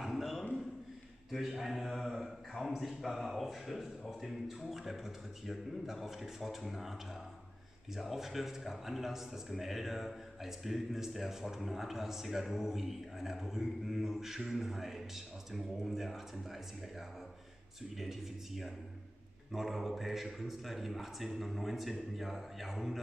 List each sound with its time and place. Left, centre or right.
0.0 s a sound: centre
1.3 s a man's voice: centre
17.9 s a man's voice: centre